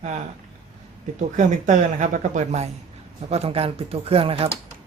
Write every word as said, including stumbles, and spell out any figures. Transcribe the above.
ปิดตัวเครื่องปรินเตอร์นะครับ แล้วก็เปิดใหม่ แล้วก็ทำการปิดตัวเครื่องนะครับ